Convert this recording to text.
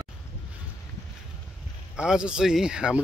आज चाहिँ हाम्रो।